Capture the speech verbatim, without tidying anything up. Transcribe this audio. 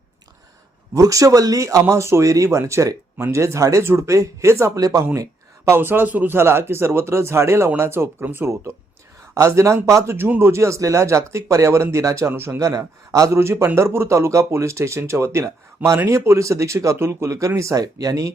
वृक्षवल्ली आम्हा सोयरी वनचरे, म्हणजे झाडे झुडपे हेच आपले पाहुणे. पावसाळा सुरू झाला की सर्वत्र झाडे लावण्याचा उपक्रम सुरू होतो. आज दिनांक पाच जून रोजी असलेल्या जागतिक पर्यावरण दिनाच्या अनुषंगानं आज रोजी पंढरपूर तालुका पोलीस स्टेशनच्या वतीनं माननीय पोलीस अधीक्षक अतुल कुलकर्णी साहेब यांनी.